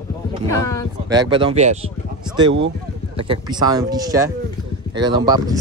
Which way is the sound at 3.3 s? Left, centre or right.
Centre.